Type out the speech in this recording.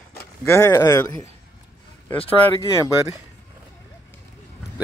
Go ahead. Let's try it again, buddy.